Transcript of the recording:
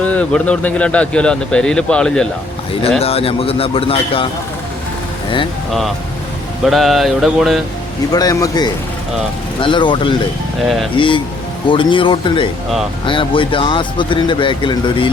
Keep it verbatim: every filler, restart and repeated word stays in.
ഇവിടുന്ന് ഇവിടുന്നെങ്കിലും ഉണ്ടാക്കിയാലോ? അന്ന് പെരയിൽ ഇപ്പൊ ആളില്ലല്ലോ. അതിനെന്താ, ഞമ്മക്ക് എന്നാ ഇവിടുന്ന് ആക്കാം. ഏ? ആ, ഇവിടെ എവിടെ പോണ്? ഇവിടെ നമുക്ക് ആ നല്ലൊരു ഹോട്ടലുണ്ട്. ഏ. ഈ കൊടിഞ്ഞി റോട്ടിന്റെ ആ അങ്ങനെ പോയിട്ട് ആസ്പത്രിന്റെ ബാക്കിലുണ്ട് ഒരു.